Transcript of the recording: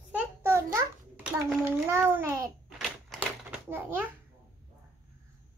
Sẽ tô đất bằng màu nâu này nữa nhé.